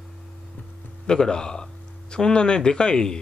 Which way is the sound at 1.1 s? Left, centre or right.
Centre.